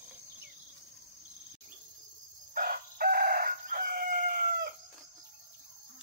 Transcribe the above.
(no speech)